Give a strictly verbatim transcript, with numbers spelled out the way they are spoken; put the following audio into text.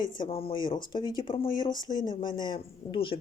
Вам мої розповіді про мої рослини. В мене дуже